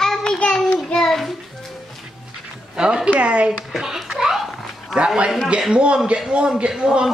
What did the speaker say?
Everything good. Okay. That way. That way, getting warm, getting warm, getting warm.